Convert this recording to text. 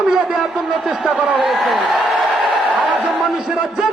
কমিয়ে দেওয়ার জন্য চেষ্টা করা হয়েছে। আজ মানুষেরা।